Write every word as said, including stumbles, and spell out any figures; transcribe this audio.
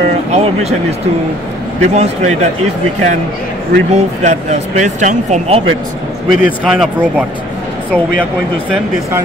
Our mission is to demonstrate that if we can remove that uh, space junk from orbit with this kind of robot. So we are going to send this kind.